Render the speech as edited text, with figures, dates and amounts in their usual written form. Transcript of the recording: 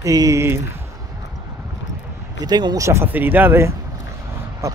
Y tengo muchas facilidades para